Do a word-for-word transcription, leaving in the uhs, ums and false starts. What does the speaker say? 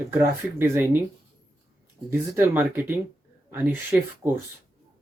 Graphic designing, digital marketing आणि chef course.